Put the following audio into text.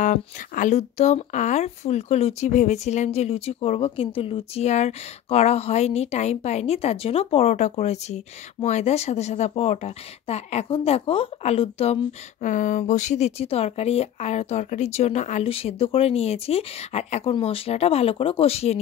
আলুর দম আর ফুলকো লুচি ভেবেছিলাম যে লুচি করব, কিন্তু লুচি আর করা হয়নি, টাইম পাইনি, তার জন্য পরোটা করেছি, ময়দা সাদা সাদা পরোটা। তা এখন দেখো আলুর দম বসিয়ে দিচ্ছি, তরকারি আর তরকারির জন্য আলু সেদ্ধ করে নিয়েছি, আর এখন মশলাটা ভালো করে কষিয়ে।